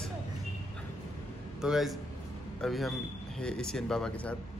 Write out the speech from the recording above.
तो गाइस अभी हम है एशियन बाबा के साथ।